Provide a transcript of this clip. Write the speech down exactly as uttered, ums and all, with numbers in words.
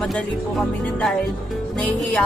Madali po kami nun dahil nahihiya.